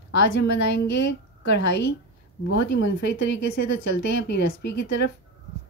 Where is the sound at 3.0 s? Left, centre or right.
Left.